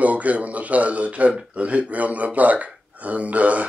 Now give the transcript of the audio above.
Blow came on the side of the tent and hit me on the back, and